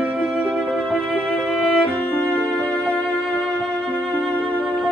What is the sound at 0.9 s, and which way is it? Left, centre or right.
Music, left.